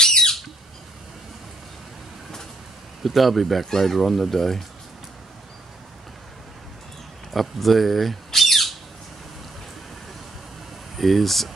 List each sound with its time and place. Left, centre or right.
0.0 s squawk: centre
3.0 s speech: centre
7.3 s speech: centre
11.0 s speech: centre